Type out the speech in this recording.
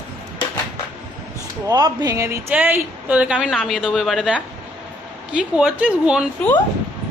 সব ভেঙে দিচ্ছে। এই তোদেরকে আমি নামিয়ে দেবো এবারে। দেখ কি করছিস ঘন্টু।